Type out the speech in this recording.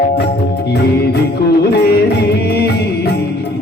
ఏది కోరేది?